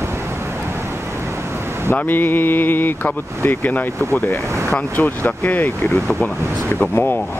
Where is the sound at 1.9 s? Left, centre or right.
Left.